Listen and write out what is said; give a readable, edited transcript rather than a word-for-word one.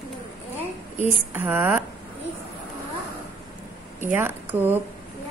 Ishak, Yakub.